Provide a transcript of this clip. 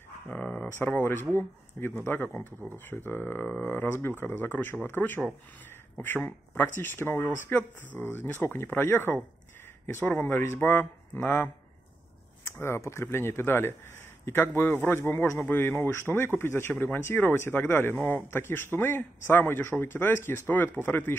Сорвал резьбу, видно, да, как он тут вот все это разбил, когда закручивал, откручивал. В общем, практически новый велосипед, нисколько не проехал, и сорвана резьба на подкрепление педали. И как бы вроде бы можно бы и новые шатуны купить, зачем ремонтировать и так далее. Но такие шатуны, самые дешевые китайские, стоят 1500.